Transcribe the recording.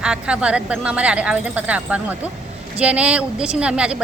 આખા ભારતભરમાં અમારે આવેદનપત્ર આપવાનું હતું, જેને ઉદ્દેશીને અમે આજે.